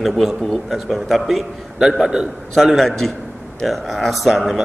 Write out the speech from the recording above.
Buah perut dan sebagainya. Tapi daripada selalu najis ya, asalnya.